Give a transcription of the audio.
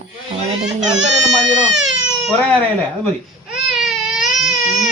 അവളതിൽ അത്രയെല്ലാം മതിയല്ലോ, കുറേ നേരമല്ലേ, അത് മതി.